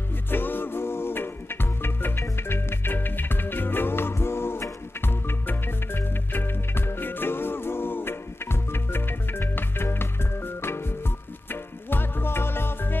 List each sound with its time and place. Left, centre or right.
0.3 s music: left